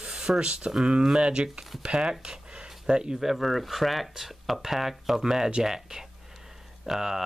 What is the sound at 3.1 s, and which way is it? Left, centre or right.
Speech, centre.